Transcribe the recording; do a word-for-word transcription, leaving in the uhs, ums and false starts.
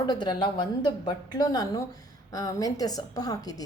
ನೋಡಿದ್ರಲ್ಲ, ಒಂದು ಬಟ್ಲು ನಾನು ಮೆಂತ್ಯ ಸೊಪ್ಪು ಹಾಕಿದ್ದೀನಿ.